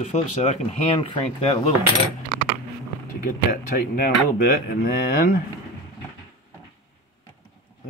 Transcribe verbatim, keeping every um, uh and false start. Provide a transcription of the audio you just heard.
The Phillips head, I can hand crank that a little bit to get that tightened down a little bit, and then